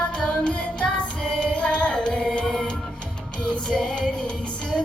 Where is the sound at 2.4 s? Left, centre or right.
Centre.